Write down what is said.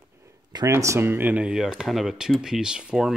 Transom in a kind of a two-piece format.